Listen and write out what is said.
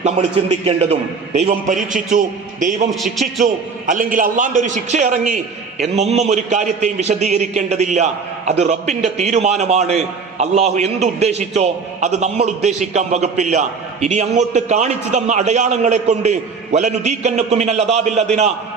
നമ്മൾ ചിന്തിക്കേണ്ടതും. ദൈവം പരീക്ഷിച്ചു, ദൈവം ശിക്ഷിച്ചു, അല്ലെങ്കിൽ അള്ളാന്റെ ഒരു ശിക്ഷ ഇറങ്ങി എന്നൊന്നും ഒരു കാര്യത്തെയും വിശദീകരിക്കേണ്ടതില്ല. അത് റബ്ബിന്റെ തീരുമാനമാണ്. അള്ളാഹു എന്തുദ്ദേശിച്ചോ അത് നമ്മൾ ഉദ്ദേശിക്കാൻ വകുപ്പില്ല. ഇനി അങ്ങോട്ട് കാണിച്ചു തന്ന അടയാളങ്ങളെ കൊണ്ട് വലനുദീക്കന്നക്കും മിനൽ അദാബിൽ അദ്നാ.